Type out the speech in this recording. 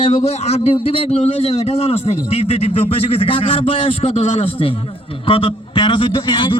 আর duty bag লই যাবে, এটা জানাস নাকি? টিপতে টিপতে অভ্যাস হয়ে গেছে। কাকার বয়স কত জানাস তে? কত? 13 14।